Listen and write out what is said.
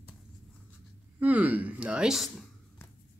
Nice.